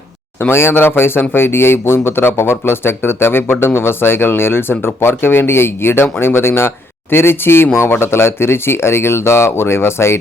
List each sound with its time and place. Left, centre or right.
0.3 s speech: left